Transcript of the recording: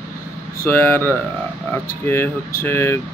So আর আজকে হচ্ছে।